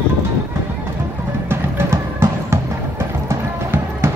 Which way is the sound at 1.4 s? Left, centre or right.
Right.